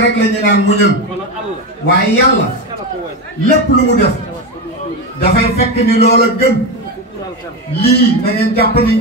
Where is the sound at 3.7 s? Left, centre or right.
Left.